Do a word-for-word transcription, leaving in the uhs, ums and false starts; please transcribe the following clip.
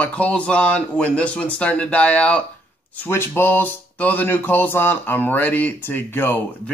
My coals on when this one's starting to die out. Switch bowls, throw the new coals on. I'm ready to go.